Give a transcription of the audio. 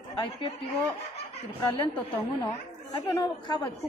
IPFT o Tipraland to tongo no, haiphano kha bai khuk.